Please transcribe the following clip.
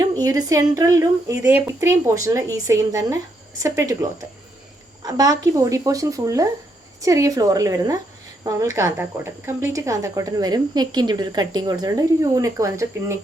ഈ ഒരു സെൻട്രലിലും ഇതേ ഇത്രയും പോർഷനിൽ ഈ സെയിം തന്നെ സെപ്പറേറ്റ് ക്ലോത്ത്. ബാക്കി body portion full ചെറിയ ഫ്ലോറിൽ വരുന്ന normal kantha cotton, complete kantha cotton വരും. നെക്കിന്റെ ഇവിടെ ഒരു കട്ടിങ് കൊടുത്തിട്ടുണ്ട്. ഒരു യൂനെക്ക് വന്നിട്ട്.